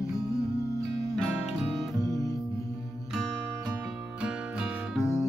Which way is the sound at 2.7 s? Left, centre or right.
Centre.